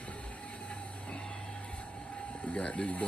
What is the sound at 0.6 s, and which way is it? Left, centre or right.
Train, left.